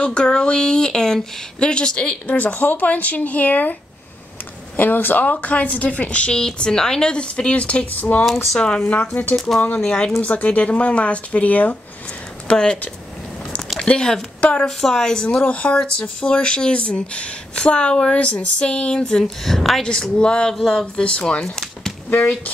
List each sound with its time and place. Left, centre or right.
0.0 s speech: centre
2.2 s speech: left
4.7 s a woman's voice: left
6.4 s a woman's voice: centre; by 8.3 s left
8.5 s speech: centre
8.8 s speech: left
9.8 s speech: centre
10.2 s a woman's voice: left
14.8 s speech: centre
15.4 s a woman's voice: left
15.8 s speech: centre
19.9 s speech: centre
20.5 s a sound: centre
20.8 s speech: left